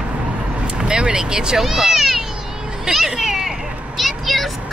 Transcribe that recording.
Remember to get your car. Get your